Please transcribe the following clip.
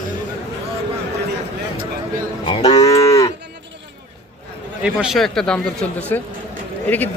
এই পাশেও একটা দাম দর চলতেছে। এটা কি?